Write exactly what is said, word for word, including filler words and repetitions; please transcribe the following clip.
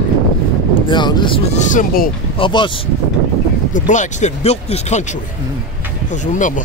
Now, this was the symbol of us, the blacks that built this country. Because remember,